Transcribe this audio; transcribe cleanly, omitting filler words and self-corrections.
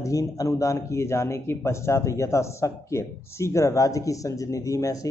अधीन अनुदान किए जाने के पश्चात यथाशक्य शीघ्र राज्य की संचय निधि में से।